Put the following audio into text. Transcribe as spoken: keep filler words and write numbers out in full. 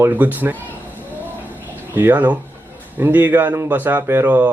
All goods na. Yan, oh. Hindi ganong basa pero.